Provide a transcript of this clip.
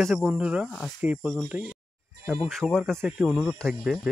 আছে বন্ধুরা, আজকে এই পর্যন্তই। এবং সবার কাছে একটি অনুরোধ থাকবে।